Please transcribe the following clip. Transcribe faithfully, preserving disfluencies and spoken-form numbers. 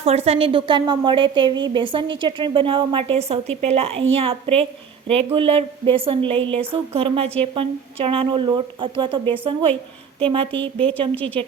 ફરસાણની દુકાનમાં મળે તેવી બેસનની ચટણી બનાવવા માટે સૌથી પહેલાં અહીંયા આપણે રેગ્યુલર બેસન લઈ લેશું. ઘરમાં જે પણ ચણાનો લોટ અથવા તો બેસન હોય તેમાંથી બે ચમચી જેટલું.